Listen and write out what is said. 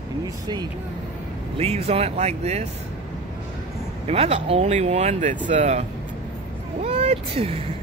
And you see leaves on it like this. Am I the only one that's, what?